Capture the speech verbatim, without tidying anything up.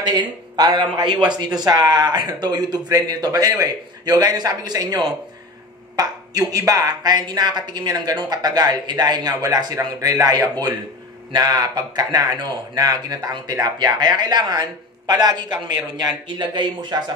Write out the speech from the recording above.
Natin para lang makaiwas dito sa ano to, YouTube friend nito. But anyway, yo, gaya ng sabi ko sa inyo, pa, yung iba, kaya hindi nakakatikim yan ng ganong katagal, eh dahil nga wala silang reliable na pagka, na ano, na ginataang tilapia. Kaya kailangan palagi kang meron yan. Ilagay mo siya sa